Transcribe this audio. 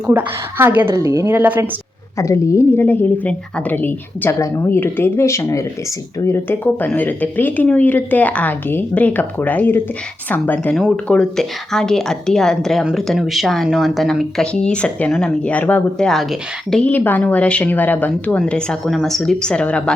ಕೂಡ. ಹಾಗೆ ಅದರಲ್ಲಿ ಏನಿರಲ್ಲ ಫ್ರೆಂಡ್ಸ್, ಅದರಲ್ಲಿ ಏನಿರಲ್ಲ ಹೇಳಿ ಫ್ರೆಂಡ್? ಅದರಲ್ಲಿ ಜಗಳನೂ ಇರುತ್ತೆ, ದ್ವೇಷನೂ ಇರುತ್ತೆ, ಸಿಟ್ಟು ಇರುತ್ತೆ, ಕೋಪನೂ ಇರುತ್ತೆ, ಪ್ರೀತಿನೂ ಇರುತ್ತೆ, ಹಾಗೆ ಬ್ರೇಕಪ್ ಕೂಡ ಇರುತ್ತೆ, ಸಂಬಂಧನೂ ಉಟ್ಕೊಳ್ಳುತ್ತೆ. ಹಾಗೆ ಅತಿ ಅಂದರೆ ಅಮೃತನೂ ವಿಷ ಅನ್ನೋ ಅಂತ ನಮಗೆ ಕಹಿ ಸತ್ಯನೂ ನಮಗೆ ಅರಿವಾಗುತ್ತೆ. ಹಾಗೆ ಡೈಲಿ ಭಾನುವಾರ ಶನಿವಾರ ಬಂತು ಅಂದರೆ ಸಾಕು, ನಮ್ಮ ಸುದೀಪ್ ಸರ್ ಅವರ.